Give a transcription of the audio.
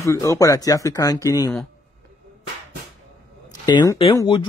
Ó padà ti African kínní wọn. Ẹ̀ ń wojú.